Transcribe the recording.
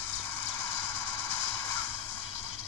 (no speech)